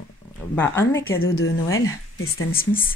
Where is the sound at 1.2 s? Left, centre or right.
Left.